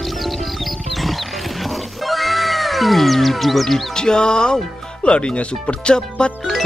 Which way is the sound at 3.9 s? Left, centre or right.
Centre.